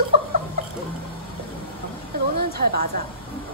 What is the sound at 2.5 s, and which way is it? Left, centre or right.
Speech, right.